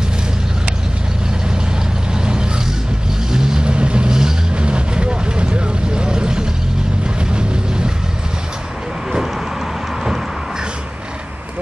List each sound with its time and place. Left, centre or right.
3.3 s vehicle: centre